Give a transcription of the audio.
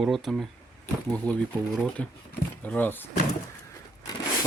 Поворотами, вуглові повороти. Раз.